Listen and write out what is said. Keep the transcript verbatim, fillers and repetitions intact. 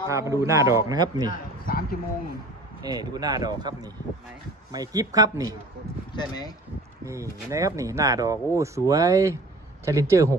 พามาดูหน้าดอกนะครับนี่ สามชั่วโมง นี่ดูหน้าดอกครับนี่ ไหน ไม่กิฟครับนี่ ใช่ไหม นี่เห็นไหมครับนี่หน้าดอกโอ้สวย Challenger หก